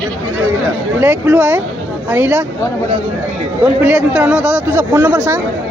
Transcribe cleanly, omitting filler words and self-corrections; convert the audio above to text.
हिला एक पिलू आहे आणि हिला दोन पिल्ली आहेत. मित्रांनो, दादा, तुझा फोन नंबर सांग.